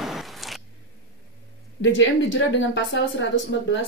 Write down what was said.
DJM dijerat dengan pasal 114